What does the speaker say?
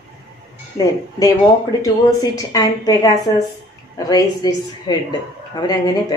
Then they walked towards it and Pegasus raised its head. അവരങ്ങനെ.